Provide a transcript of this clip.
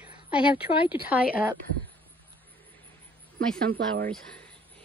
I have tried to tie up my sunflowers.